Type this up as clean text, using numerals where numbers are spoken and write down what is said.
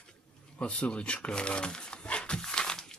Посылочка.